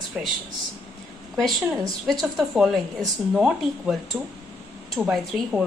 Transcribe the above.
Expressions. Question is, which of the following is not equal to 2 by 3 whole